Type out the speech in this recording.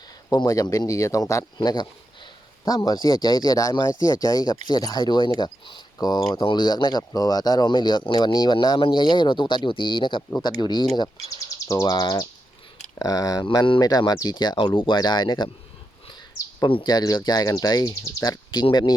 ผมว่าจำเป็นที่จะต้องตัดนะครับ ถามว่าเสียใจเสียดายไหมเสียใจกับเสียดายด้วยนะครับ ก็ต้องเลือกนะครับเพราะว่าถ้าเราไม่เลือกในวันนี้วันหน้ามันใหญ่ๆเราต้องตัดอยู่ดีนะครับลูกตัดอยู่ดีนะครับ เพราะว่า มันไม่สามารถที่จะเอาลูกไว้ได้นะครับ ผมจะเลือกใจกันไปตัดกิ่งแบบนี้